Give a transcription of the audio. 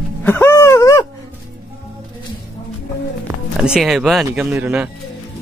An·seng haiba, nigamni rona.